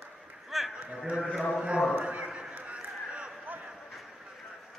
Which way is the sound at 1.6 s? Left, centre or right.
Right.